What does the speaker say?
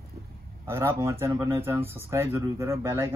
अगर आप हमारे चैनल पर नए, चैनल सब्सक्राइब जरूर करें, बेल आइकन।